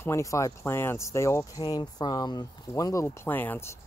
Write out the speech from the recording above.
25 plants. They all came from one little plant.